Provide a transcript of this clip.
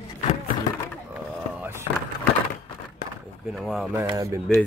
Oh shit. It's been a while, man. I've been busy.